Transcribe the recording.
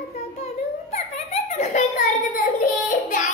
కొరుకుతుంది.